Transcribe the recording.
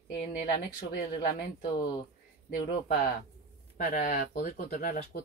En el anexo B del Reglamento de Europa para poder controlar las cuotas.